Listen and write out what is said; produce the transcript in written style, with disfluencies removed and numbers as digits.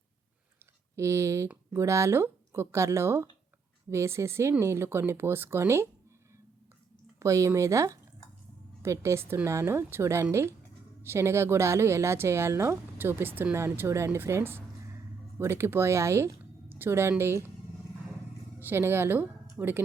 ఈ గుడాలు కుక్కర్లో వేసేసి నీళ్ళు కొన్ని పోసుకొని పొయ్యి మీద పెట్టేస్తున్నాను. చూడండి, శనగ గుడాలు ఎలా చేయాలనో చూపిస్తున్నాను. చూడండి ఫ్రెండ్స్, ఉడికిపోయాయి. చూడండి, శనగలు ఉడికి.